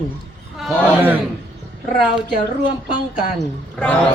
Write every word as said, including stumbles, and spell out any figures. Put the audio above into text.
ข้อหนึ่ง เราจะร่วมป้องกัน เรา